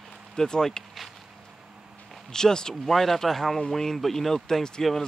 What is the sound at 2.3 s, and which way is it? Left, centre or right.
Speech, centre.